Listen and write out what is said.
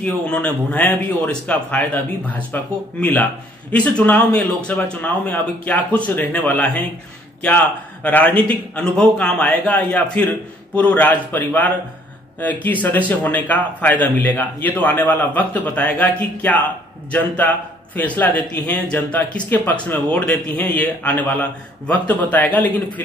उन्होंने भुनाया भी और इसका फायदा भी भाजपा को मिला। इस चुनाव में, लोकसभा चुनाव में अब क्या कुछ रहने वाला है, क्या राजनीतिक अनुभव काम आएगा या फिर पूर्व राज परिवार की सदस्य होने का फायदा मिलेगा, ये तो आने वाला वक्त बताएगा कि क्या जनता फैसला देती है, जनता किसके पक्ष में वोट देती है, ये आने वाला वक्त बताएगा। लेकिन।